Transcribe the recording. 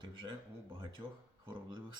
Вже у багатьох хворобливих.